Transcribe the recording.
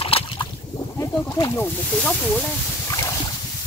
Đây, tôi có thể nhổ một cái gốc lúa lên.